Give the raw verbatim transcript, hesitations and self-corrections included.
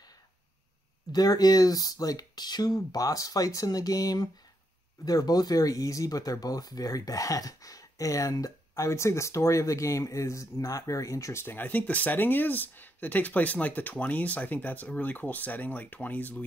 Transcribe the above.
There is like two boss fights in the game. They're both very easy, but they're both very bad. And I would say the story of the game is not very interesting. I think the setting is, it takes place in like the twenties. I think that's a really cool setting, like twenties.